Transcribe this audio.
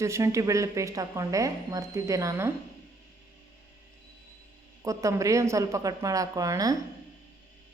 ಶುಂಠಿ ಬೆಳ್ಳುಳ್ಳಿ ಪೇಸ್ಟ್ ಹಾಕ್ಕೊಂಡೆ, ಮರ್ತಿದ್ದೆ ನಾನು. ಕೊತ್ತಂಬರಿ ಒಂದು ಸ್ವಲ್ಪ ಕಟ್ ಮಾಡಿ ಹಾಕೋಣ.